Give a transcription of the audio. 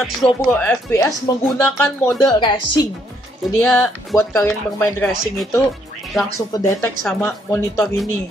120 fps menggunakan mode racing. Jadi ya buat kalian bermain racing itu langsung kedetek sama monitor ini.